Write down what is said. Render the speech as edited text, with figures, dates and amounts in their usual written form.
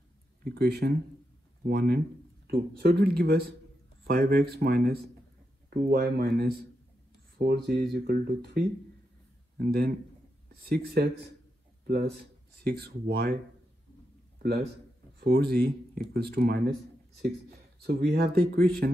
Equation 1 and 2. So it will give us 5x minus 2y minus 4z is equal to 3, and then 6x plus 6y plus 4z equals to minus 6. So we have the equation.